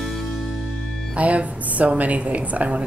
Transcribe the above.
I have so many things I want to